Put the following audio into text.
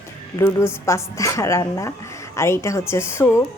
লুডুস pasta রান্না। আর এইটা হচ্ছে স্যুপ।